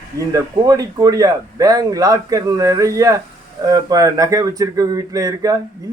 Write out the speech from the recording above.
இந்த கோடி கோடியா பேங்க் லாக்கர் நிறைய இப்போ நகை வச்சிருக்க வீட்டில் இருக்கா?